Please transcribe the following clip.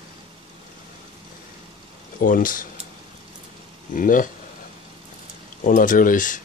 Und, ne? Und natürlich.